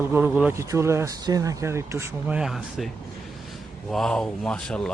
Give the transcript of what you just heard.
গরুগুলো কি চলে আসছে নাকি আর একটু সময় আছে? ওয়াও, মাশাআল্লাহ।